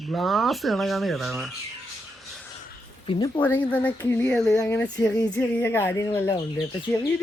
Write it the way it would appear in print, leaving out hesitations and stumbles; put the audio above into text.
Glass കണക്കാണ് കിടക്കണത്. പിന്നെ പോരെങ്കിൽ തന്നെ കിളികൾ, അങ്ങനെ ചെറിയ ചെറിയ കാര്യങ്ങളെല്ലാം ഉണ്ട് കേട്ടോ. ചെറിയ.